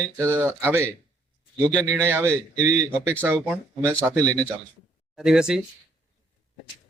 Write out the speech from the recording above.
આવે, યોગ્ય નિર્ણય આવે એવી અપેક્ષાઓ પણ અમે સાથે લઈને ચાલીશું. આદિવાસી.